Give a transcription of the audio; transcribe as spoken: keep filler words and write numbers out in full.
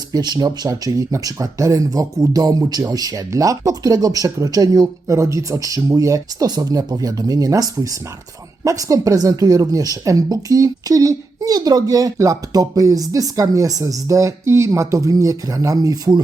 Bezpieczny obszar, czyli na przykład teren wokół domu czy osiedla, po którego przekroczeniu rodzic otrzymuje stosowne powiadomienie na swój smartfon. Maxcom prezentuje również M-Booki, czyli niedrogie laptopy z dyskami S S D i matowymi ekranami Full.